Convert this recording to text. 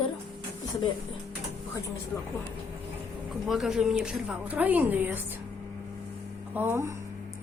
I sobie wychodzimy z bloku. Tylko błagam, żeby mi nie przerwało. Trochę inny jest. O.